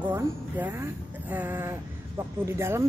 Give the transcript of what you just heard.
Ya, waktu di dalam.